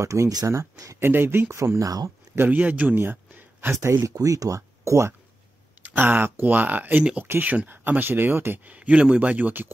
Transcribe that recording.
Watu wengi sana, and I think from now Ngaruiya Junior hastahili kuitwa kwa any occasion ama sherehe yote yule mwimbaji wa.